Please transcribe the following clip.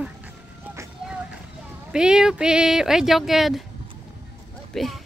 Piu piu, joget.